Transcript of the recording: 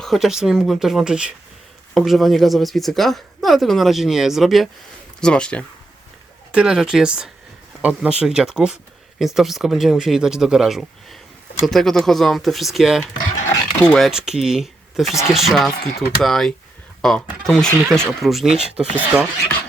Chociaż w sumie mógłbym też włączyć ogrzewanie gazowe z piecyka, no ale tego na razie nie zrobię. Zobaczcie, tyle rzeczy jest od naszych dziadków, więc to wszystko będziemy musieli dać do garażu. Do tego dochodzą te wszystkie półeczki, te wszystkie szafki tutaj. O, to musimy też opróżnić, to wszystko.